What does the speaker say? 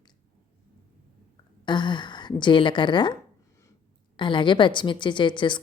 జీలకర్ర, అలాగే పచ్చిమిర్చి చేర్చేసుకుని.